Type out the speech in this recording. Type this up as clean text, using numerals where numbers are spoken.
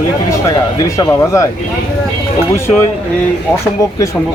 30 টাকা জিনিসটা ভাবা যায়? অবশ্যই এই অসম্ভবকে সম্ভব।